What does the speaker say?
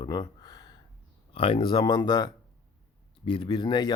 Aynı zamanda birbirine.